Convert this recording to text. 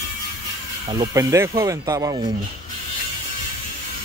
A lo pendejo aventaba humo.